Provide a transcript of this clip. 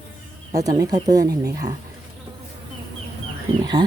เราจะไม่ค่อยเปื้อนเห็นไหมคะ เห็นไหมคะ